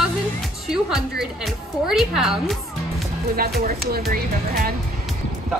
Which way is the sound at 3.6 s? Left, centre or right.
Right.